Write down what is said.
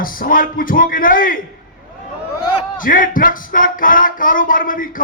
સવાલ પૂછવો કે નહીં? જે ડ્રગ્સના કાળા કારોબારમાંથી.